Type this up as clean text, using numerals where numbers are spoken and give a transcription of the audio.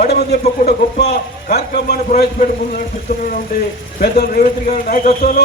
మడమ తిప్పకుండా గొప్ప కార్యక్రమాన్ని ప్రవేశపెట్టి ముందు నడిపిస్తున్నటువంటి పెద్దలు రేవంత్ గారి నాయకత్వంలో.